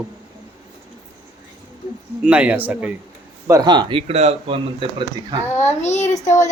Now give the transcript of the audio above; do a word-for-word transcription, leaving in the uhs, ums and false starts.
नाही असा काही. बरं, हां, इकडं कोण म्हणतंय? प्रतीक, हां. मी रस्त्यावर.